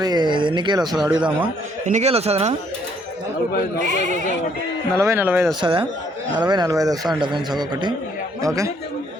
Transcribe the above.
ఇది ఎన్ని కేలు వస్తుంది అడుగుదామా? ఎన్ని కేలు వస్తుందా? 40, 45 వస్తుందా? 40, 45 వస్తుందంట ఫ్రెండ్స్ ఒక్కొక్కటి. ఓకే.